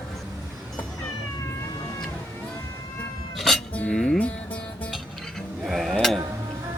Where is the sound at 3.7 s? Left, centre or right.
Centre.